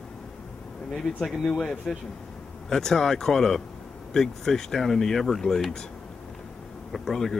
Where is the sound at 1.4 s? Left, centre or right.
Centre.